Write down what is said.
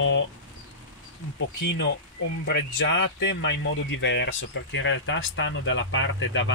Un pochino ombreggiate, ma in modo diverso, perché in realtà stanno dalla parte davanti.